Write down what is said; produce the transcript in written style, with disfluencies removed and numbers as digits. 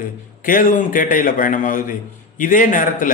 கேதுவும் கேட்டையில பயணமாகுது. இதே நேரத்தில்.